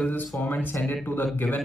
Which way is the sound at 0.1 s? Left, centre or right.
Left.